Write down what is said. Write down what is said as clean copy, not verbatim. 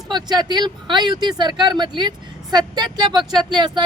पक्षातील महायुती सरकारमधलीच सत्तेतल्या पक्षातले असतात.